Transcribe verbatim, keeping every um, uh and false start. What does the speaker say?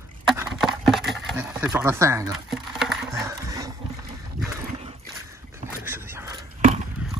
哎，才抓了三个。哎呀，看看这个石头下。